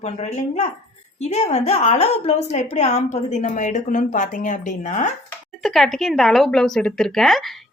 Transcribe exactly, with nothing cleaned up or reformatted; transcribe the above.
பண்ணுறோம் இல்லைங்களா? இதே வந்து அளவு ப்ளவுஸில் எப்படி ஆம் பகுதி நம்ம எடுக்கணும்னு பார்த்தீங்க அப்படின்னா, எடுத்துக்காட்டுக்கு இந்த அளவு ப்ளவுஸ் எடுத்திருக்கேன்.